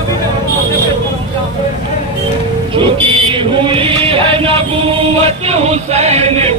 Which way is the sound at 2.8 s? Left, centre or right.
Centre.